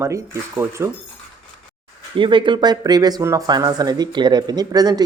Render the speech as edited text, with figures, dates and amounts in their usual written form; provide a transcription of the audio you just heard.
మరీ తీసుకోవచ్చు. ఈ వెహికల్ పై ప్రీవియస్ ఉన్న ఫైనాన్స్ అనేది క్లియర్ అయిపోయింది. ప్రజెంట్.